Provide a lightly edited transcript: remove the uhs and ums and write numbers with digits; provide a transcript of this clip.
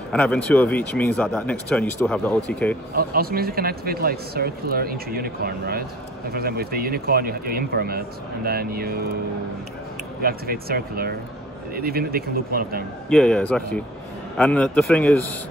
And having two of each means that that next turn you still have the OTK. Also means you can activate like Circular into Unicorn, right? Like for example, if the Unicorn, you Imperm it, and then you activate Circular, even they can loop one of them. Yeah, exactly. And the thing is,